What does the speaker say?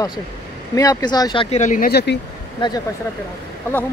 से। मैं आपके साथ शाकिर अली नजफ़ी, नजफ़ अशरफ। अल्लाह।